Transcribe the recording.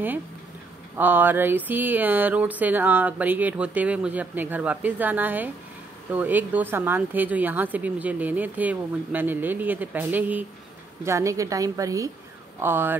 हैं और इसी रोड से अकबरी गेट होते हुए मुझे अपने घर वापस जाना है। तो एक दो सामान थे जो यहाँ से भी मुझे लेने थे, वो मैंने ले लिए थे पहले ही जाने के टाइम पर ही। और।